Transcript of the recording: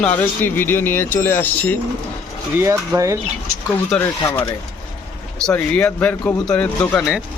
আরও একটি ভিডিও নিয়ে চলে আসছি রিয়াদ ভাইয়ের কবুতরের খামারে, সরি রিয়াদ ভাইয়ের কবুতরের দোকানে।